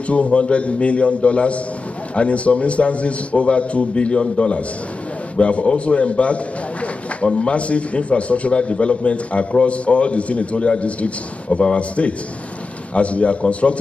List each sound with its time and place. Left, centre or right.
0.1 s a man's voice: left